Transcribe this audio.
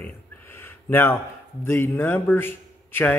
Now, the numbers change.